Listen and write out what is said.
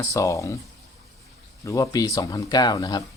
2 หรือว่าปี 2009 นะครับ